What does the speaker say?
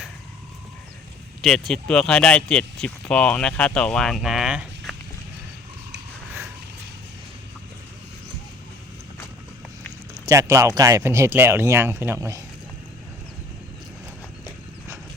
70 ตัวก็ได้ 70 ฟองนะคะต่อวันนะ จักเล้าไก่เพิ่นเฮ็ดแล้วหรือยังพี่น้องเอ้ย